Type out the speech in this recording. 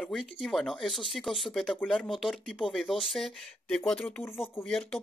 Barwick, y bueno, eso sí, con su espectacular motor tipo V12 de 4 turbos cubierto.